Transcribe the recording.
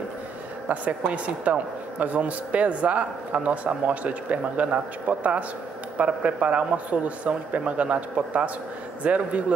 Na sequência, então, nós vamos pesar a nossa amostra de permanganato de potássio para preparar uma solução de permanganato de potássio 0,05